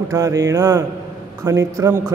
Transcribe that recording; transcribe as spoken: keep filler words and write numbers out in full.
कुठारेण खनित्रं।